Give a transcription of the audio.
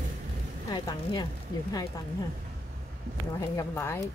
Hai tầng nha, vườn hai tầng ha. Rồi hẹn gặp lại.